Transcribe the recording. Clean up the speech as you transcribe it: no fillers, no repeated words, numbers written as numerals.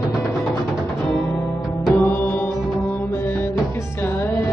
No, no me dejes caer.